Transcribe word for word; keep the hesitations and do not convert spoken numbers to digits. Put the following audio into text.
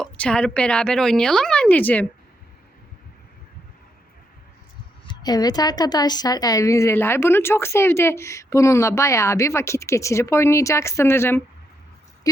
Çağırıp beraber oynayalım mı anneciğim? Evet arkadaşlar, Elvin Zelal bunu çok sevdi. Bununla bayağı bir vakit geçirip oynayacak sanırım.